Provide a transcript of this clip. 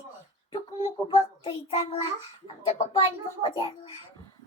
टुकुमुकू बघतोय चांगला. आमच्या पप्पानी गणपती आणला.